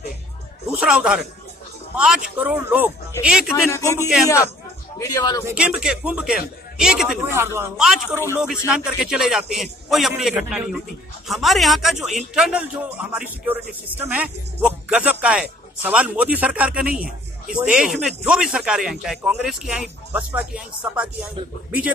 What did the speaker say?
हैं। दूसरा उदाहरण, 5 करोड़ लोग एक दिन कुंभ के अंदर, कुंभ के अंदर एक दिन में 5 करोड़ लोग स्नान करके चले जाते हैं, कोई अप्रिय घटना नहीं होती। हमारे यहाँ का जो इंटरनल जो हमारी सिक्योरिटी सिस्टम है वो गजब का है। सवाल मोदी सरकार का नहीं है। इस देश में जो भी सरकारें आई, चाहे कांग्रेस की आई, बसपा की आई, सपा की आई, बीजेपी।